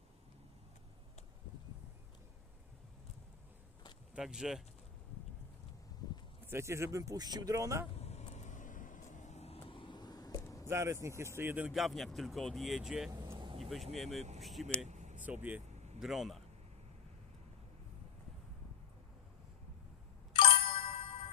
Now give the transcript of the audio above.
Także chcecie, żebym puścił drona? Zaraz niech jeszcze jeden gawniak tylko odjedzie i weźmiemy, puścimy sobie drona.